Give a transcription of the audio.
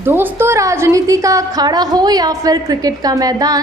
दोस्तों, राजनीति का अखाड़ा हो या फिर क्रिकेट का मैदान,